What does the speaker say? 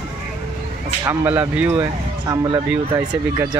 शाम वाला व्यू है, शाम वाला व्यू तो ऐसे भी गजब।